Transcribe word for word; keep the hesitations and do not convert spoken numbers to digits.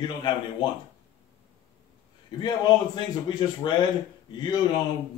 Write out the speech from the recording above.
You don't have any want. If you have all the things that we just read, you don't.